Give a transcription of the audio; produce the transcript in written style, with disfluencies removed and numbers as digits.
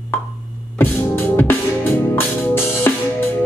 (no speech)